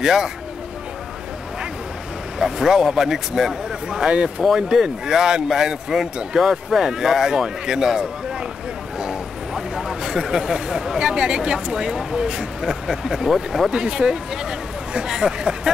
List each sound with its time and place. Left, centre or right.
0.0 s a man's voice: centre
2.3 s a man's voice: centre
13.7 s a man's voice: centre